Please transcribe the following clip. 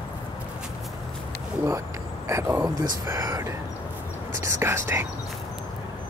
Look at all of this food. It's disgusting.